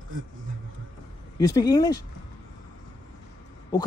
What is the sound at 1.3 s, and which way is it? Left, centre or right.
Speech, centre.